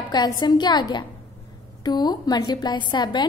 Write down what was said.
आपका एलसीएम क्या आ गया, 2 मल्टीप्लाई 7।